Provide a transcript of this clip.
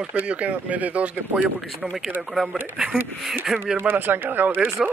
Hemos pedido que me dé dos de pollo porque si no me quedo con hambre. Mi hermana se ha encargado de eso.